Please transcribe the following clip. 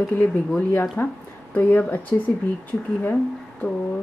के लिए भिगो लिया था, तो ये अब अच्छे से भीग चुकी है। तो।